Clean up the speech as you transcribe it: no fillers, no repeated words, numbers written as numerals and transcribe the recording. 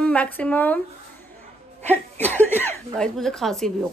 Maximum guys मुझे खांसी भी हो।